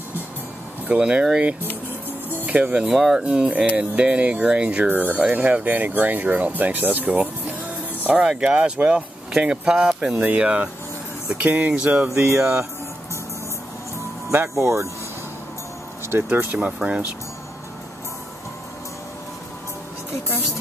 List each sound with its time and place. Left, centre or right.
0.8 s speech: centre
2.8 s speech: centre
4.8 s speech: right
8.1 s speech: centre
10.1 s speech: right
14.3 s speech: right
16.1 s speech: right
16.6 s speech: centre